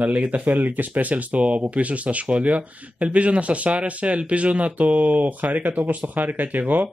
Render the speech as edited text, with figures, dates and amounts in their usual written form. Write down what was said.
Να λέγεται, αφού έλεγε και special από πίσω στα σχόλια. Ελπίζω να σας άρεσε, ελπίζω να το χαρήκατε όπως το χάρηκα κι εγώ.